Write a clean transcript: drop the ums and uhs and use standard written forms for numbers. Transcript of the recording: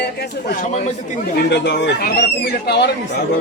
ওই সময়ের মধ্যে তিনটা। তিনটা যাওয়া হয়েছে। তারপরে কুমিল্লা টাওয়ারে নিছে। তারপর।